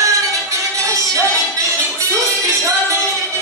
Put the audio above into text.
Așa, sus piciorul.